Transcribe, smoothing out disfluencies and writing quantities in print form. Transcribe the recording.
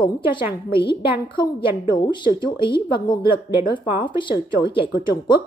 Cũng cho rằng Mỹ đang không dành đủ sự chú ý và nguồn lực để đối phó với sự trỗi dậy của Trung Quốc.